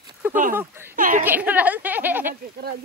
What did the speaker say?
Etu kekra ase.